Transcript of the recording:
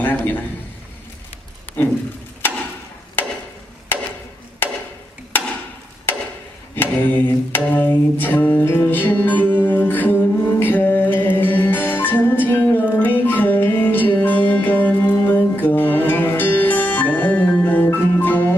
แรกเหมือนกันนะ เหตุใดเธอฉันดูคุ้นเคยทั้งที่เราไม่เคยเจอกันมาก่อน แม้ว่าเราเพิ่งพบ